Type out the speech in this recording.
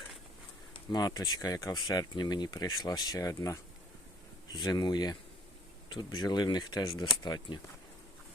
Маточка, яка в серпні мені прийшла, ще одна зимує. Тут бджоли в них теж достатньо.